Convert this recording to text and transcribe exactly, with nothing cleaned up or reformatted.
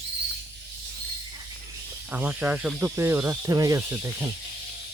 আমার সাড়া শব্দ পেয়ে ওরা থেমে গেছে, দেখেন।